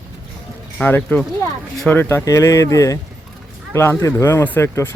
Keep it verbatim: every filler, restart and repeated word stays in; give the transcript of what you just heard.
আর একটু শরীরটাকে এলিয়ে দিয়ে ক্লান্তি ধুয়ে মুছে একটু।